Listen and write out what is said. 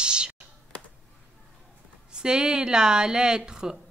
C'est la lettre.